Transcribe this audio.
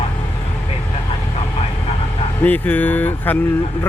เป็นสถานีต่อไปตามลำดับ นี่คือคัน